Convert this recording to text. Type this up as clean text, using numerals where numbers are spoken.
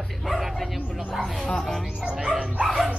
Kasi ibang garden yung bulaklak na yun, Oo. galing Thailand.